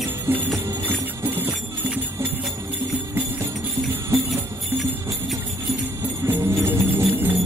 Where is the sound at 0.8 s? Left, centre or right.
Right.